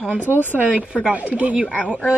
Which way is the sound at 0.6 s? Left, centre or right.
Right.